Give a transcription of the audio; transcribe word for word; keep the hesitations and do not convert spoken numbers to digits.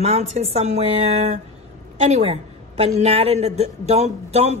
Mountain somewhere, anywhere, but not in the, don't, don't.